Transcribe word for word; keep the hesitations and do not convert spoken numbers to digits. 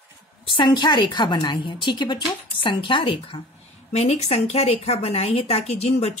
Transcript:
संख्या रेखा बनाई है। ठीक है बच्चों, संख्या रेखा मैंने एक संख्या रेखा बनाई है ताकि जिन बच्चों।